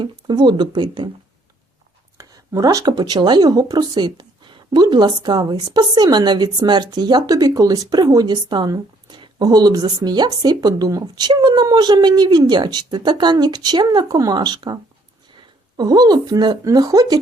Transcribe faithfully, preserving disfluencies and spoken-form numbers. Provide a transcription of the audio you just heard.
Воду пити. Мурашка почала його просити. Будь ласкавий, спаси мене від смерті, я тобі колись в пригоді стану. Голуб засміявся і подумав, чим вона може мені віддячити, така нікчемна комашка. Голуб, не, не.